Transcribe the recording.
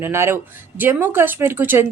ఉన్నారు. జమ్మూ కాశ్మీర్కు చెందిన.